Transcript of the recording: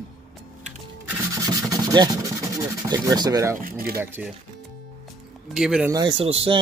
Yeah, take the rest of it out and get back to you. Give it a nice little sand.